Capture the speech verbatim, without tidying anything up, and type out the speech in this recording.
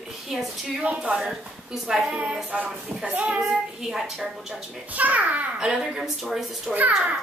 He has a two-year-old daughter whose life he will miss out on because he was he had terrible judgment. Another grim story is the story of Jack.